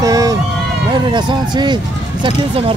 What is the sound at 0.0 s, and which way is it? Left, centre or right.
Run, centre.